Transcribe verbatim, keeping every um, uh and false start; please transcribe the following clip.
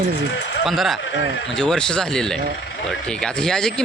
पंधरा म्हणजे वर्ष झालेलं आहे. बरं, ठीक आहे. आता ह्याची.